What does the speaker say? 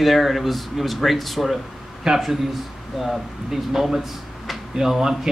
There, and it was great to sort of capture these moments, on